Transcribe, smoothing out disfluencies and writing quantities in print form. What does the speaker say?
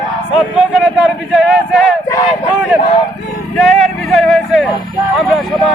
ছাত্র জনতার বিজয় হয়েছে, ন্যায়ের বিজয় হয়েছে। আমরা সবাই।